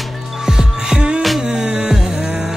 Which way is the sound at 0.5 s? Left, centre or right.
Centre.